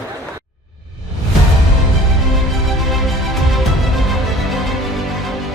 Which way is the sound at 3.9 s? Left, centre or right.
Centre.